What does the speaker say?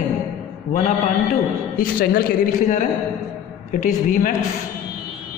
1/2 इस ट्रायंगल के एरिया लिखने जा रहे हैं, it is V max.